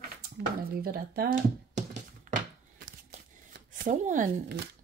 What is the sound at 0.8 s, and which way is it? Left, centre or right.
Speech, right.